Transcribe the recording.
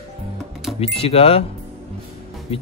위치가.